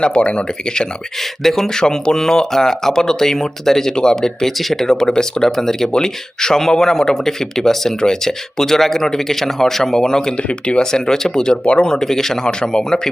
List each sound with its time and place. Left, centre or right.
0.0 s speech: left
1.4 s speech: centre
11.6 s speech: left
11.9 s speech: centre